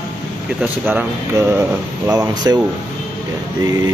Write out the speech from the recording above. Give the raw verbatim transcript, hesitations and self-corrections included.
Kita sekarang ke Lawang Sewu ya, di.